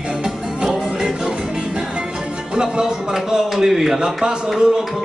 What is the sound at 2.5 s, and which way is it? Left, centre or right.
Music, centre.